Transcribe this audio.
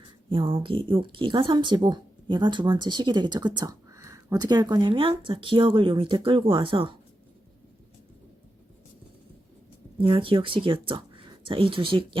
여기가 35. 얘가 두 번째 식이 되겠죠. 그쵸? 어떻게 할 거냐면, 자, 기역을 요 밑에 끌고 와서 얘가 기역식이었죠. 자, 이 두 식.